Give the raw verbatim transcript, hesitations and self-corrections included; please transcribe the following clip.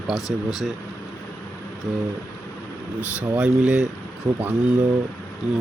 পাশে বসে। তো সবাই মিলে খুব আনন্দ।